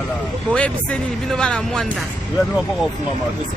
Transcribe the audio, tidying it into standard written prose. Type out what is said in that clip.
Boyebise nini bino bana Mwanda? Oya bino maboko kofungama.